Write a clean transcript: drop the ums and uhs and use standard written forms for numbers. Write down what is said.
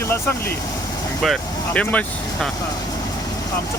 जिल्हा सांगली. बर, हे मश हां. आमचं.